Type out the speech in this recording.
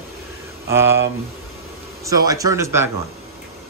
So I turned this back on.